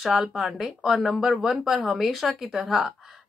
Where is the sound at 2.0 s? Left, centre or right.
Centre.